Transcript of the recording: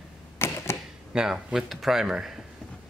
Now, with the primer.